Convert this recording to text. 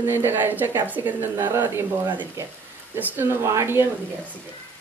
ഇതിന്റെ കാര്യം വെച്ചാൽ ക്യാപ്സിക്കത്തിന്റെ നിറം അധികം പോകാതിരിക്കാൻ ജസ്റ്റ് ഒന്ന് വാടിയാൽ മതി ക്യാപ്സിക്കം.